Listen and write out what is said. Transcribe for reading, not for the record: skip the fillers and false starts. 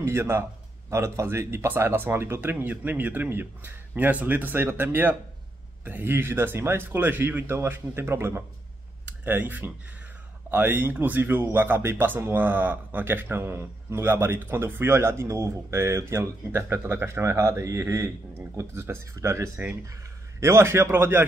Na hora de fazer, de passar a redação ali, eu tremia, tremia, tremia. Minhas letras saíram até meia rígida assim, mas ficou legível, então acho que não tem problema. Enfim. Aí, inclusive, eu acabei passando uma questão no gabarito. Quando eu fui olhar de novo, eu tinha interpretado a questão errada e errei em conteúdos específicos da AGCM. Eu achei a prova de